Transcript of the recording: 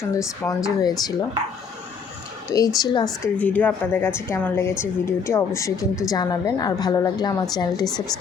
সুন্দর স্পঞ্জি হয়েছিল। তো এই ছিল আজকের ভিডিও। আপনাদের কাছে কেমন লেগেছে ভিডিওটি অবশ্যই কিন্তু জানাবেন, আর ভালো লাগলে আমার চ্যানেলটি সাবস্ক্রাইব।